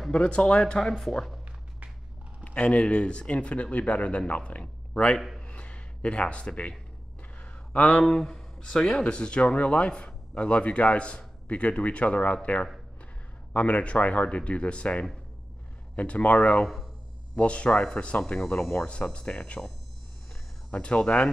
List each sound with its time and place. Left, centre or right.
0.1 s speech: centre
0.7 s speech: centre
2.4 s a man's voice: left
5.4 s a sound: left
7.7 s speech: left
8.0 s speech: centre
16.6 s a sound: centre
17.4 s speech: left
18.2 s speech: centre
19.1 s speech: left
20.7 s speech: centre